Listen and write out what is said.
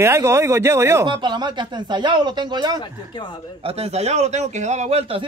Algo, oigo, llego yo. Va para la marca, hasta ensayado lo tengo ya. ¿Qué vas a ver? Hasta ensayado lo tengo que se da la vuelta, así.